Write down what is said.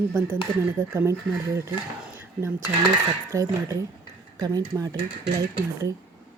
ಬಂತಂತ ನನಗೆ ಕಮೆಂಟ್ ಮಾಡಿ ಹೇಳ್ರಿ. ನಮ್ಮ ಚಾನಲ್ ಸಬ್ಸ್ಕ್ರೈಬ್ ಮಾಡಿರಿ, ಕಮೆಂಟ್ ಮಾಡಿರಿ, ಲೈಕ್ ಮಾಡಿರಿ.